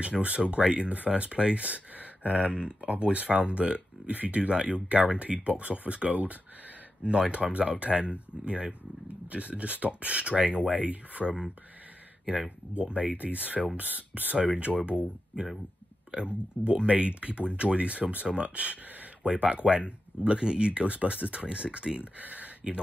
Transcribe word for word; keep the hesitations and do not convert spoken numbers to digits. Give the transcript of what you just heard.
Original so great in the first place. Um, I've always found that if you do that, you're guaranteed box office gold nine times out of ten. You know, just, just stop straying away from, you know, what made these films so enjoyable, you know, and what made people enjoy these films so much way back when. Looking at you, Ghostbusters twenty sixteen, even though